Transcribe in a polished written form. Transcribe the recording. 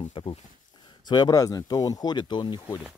Такой своеобразный. То он ходит, то он не ходит.